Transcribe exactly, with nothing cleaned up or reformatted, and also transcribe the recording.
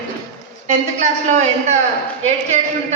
Tenth క్లాస్లో ఎంత ఏడ్చేడ్చుంటారు.